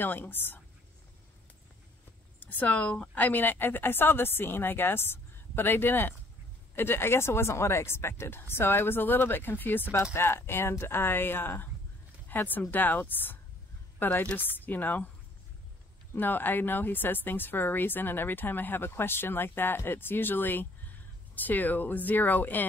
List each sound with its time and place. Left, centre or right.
0.0 s speech: left
2.4 s speech: left
16.2 s speech: left